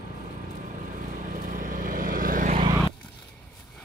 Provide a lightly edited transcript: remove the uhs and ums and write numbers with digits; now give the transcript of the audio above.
(no speech)